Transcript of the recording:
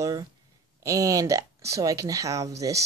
And so I can have this.